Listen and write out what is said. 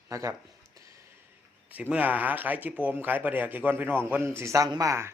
นะครับ สิเมือหาขายจิโปมขายปลาแดกอีกก่อนพี่น้อง เพิ่นสิสั่งมา